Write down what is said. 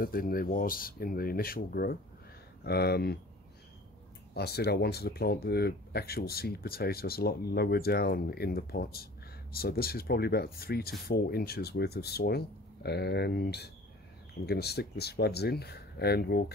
Than there was in the initial grow. I said I wanted to plant the actual seed potatoes a lot lower down in the pot. So this is probably about 3 to 4 inches worth of soil, and I'm going to stick the spuds in and we'll